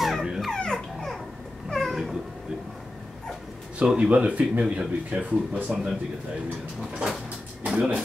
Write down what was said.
Diarrhea. Very good. Good. So you want to feed milk, you have to be careful because sometimes they get diarrhea. If you want to